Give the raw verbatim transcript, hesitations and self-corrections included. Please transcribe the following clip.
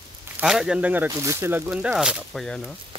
Araq jaq denger aku gese laguq ndaraq apa ya no.